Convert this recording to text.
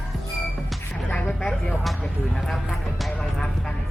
หายใจไว้แป๊บเดียวครับอย่าฝืนนะครับกั้นหายใจไว้ครับกั้นหาย